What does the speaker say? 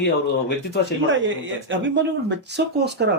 ಅವರು ವ್ಯಕ್ತಿತ್ವ change ಇಲ್ಲ, ಅಭಿಮಾನಿಗಳು ಮೆಚ್ಚೋಕ್ಕೋಸ್ಕರ.